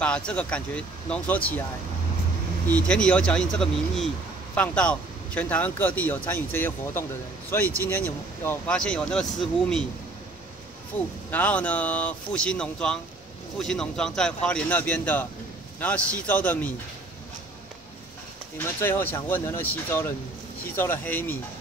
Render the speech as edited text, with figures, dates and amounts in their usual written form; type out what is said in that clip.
把这个感觉浓缩起来，以田里有脚印这个名义放到全台湾各地有参与这些活动的人。所以今天有发现有那个石虎米，然后呢复兴农庄在花莲那边的，然后溪州的米，你们最后想问的那个溪州的米，溪州的黑米。